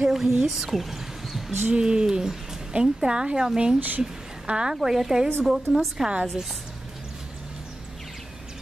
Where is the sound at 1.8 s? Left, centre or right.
Right.